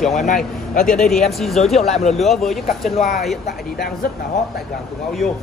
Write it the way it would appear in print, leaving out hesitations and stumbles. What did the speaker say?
Chiều ngày hôm nay. Tiện đây thì em xin giới thiệu lại một lần nữa với những cặp chân loa hiện tại thì đang rất là hot tại cửa hàng Tùng Audio.